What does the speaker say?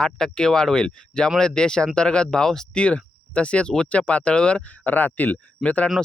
8% वाढ होईल, ज्यामुळे देशांतर्गत भाव स्थिर तसेच उच्च पातळीवर राहतील. मित्रांनो.